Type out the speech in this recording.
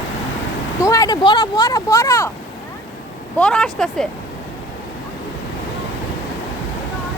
তোহা, এটা বড় বড় বড় বড় আসতেছে।